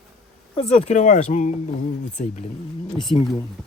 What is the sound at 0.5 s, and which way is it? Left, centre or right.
Speech, left.